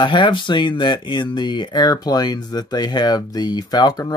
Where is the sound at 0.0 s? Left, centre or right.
Left.